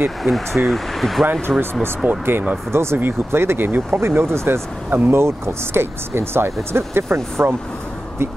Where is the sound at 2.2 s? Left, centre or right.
Right.